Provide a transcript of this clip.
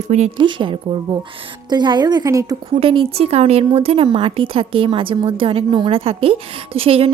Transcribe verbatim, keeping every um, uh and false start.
Definitely share করব। তো যাই হোক, এখানে একটু খুঁটে নিচ্ছি, কারণ এর মধ্যে না মাটি থাকে, মাঝে মধ্যে অনেক নোংরা থাকে, তো সেই জন্য।